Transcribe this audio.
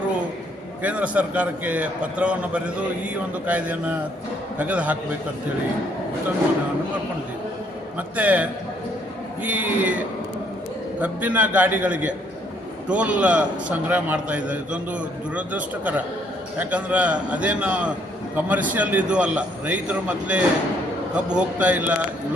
ಕೇಂದ್ರ ಸರ್ಕಾರಕ್ಕೆ ಪತ್ರವನ್ನು ಬರೆದು ಈ ಒಂದು ಕಾಯ್ದೆಯನ್ನು ತೆಗೆದು ಹಾಕಬೇಕಂತೇಳಿ ಮತ್ತೊಂದು ಮನವಿಯನ್ನು ಮಾಡ್ಕೊಂಡಿದ್ದೀವಿ. ಮತ್ತು ಈ ಕಬ್ಬಿನ ಗಾಡಿಗಳಿಗೆ ಟೋಲ್ ಸಂಗ್ರಹ ಮಾಡ್ತಾ ಇದ್ದಾರೆ. ಇದೊಂದು ದುರದೃಷ್ಟಕರ. ಯಾಕಂದ್ರೆ ಅದೇನು ಕಮರ್ಷಿಯಲ್ ಇದು ಅಲ್ಲ. ರೈತರು ಮೊದಲೇ ಕಬ್ಬು ಹೋಗ್ತಾ ಇಲ್ಲ.